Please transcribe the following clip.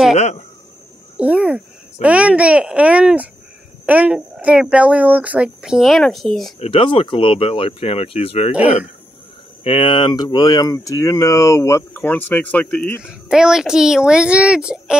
See that? Yeah. And their belly looks like piano keys. It does look a little bit like piano keys. Very good. And William, do you know what corn snakes like to eat? They like to eat lizards.